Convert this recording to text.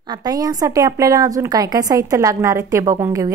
आता यासाठी आपल्याला अजून काय काय साहित्य लागणार आहे ते बघून घेऊया.